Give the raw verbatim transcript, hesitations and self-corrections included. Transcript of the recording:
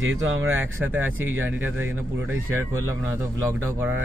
যেহেতু আমরা একসাথে আছি এই জার্নিটাতে, তাই জন্য পুরোটাই শেয়ার করলাম, না তো ব্লগটাও করার।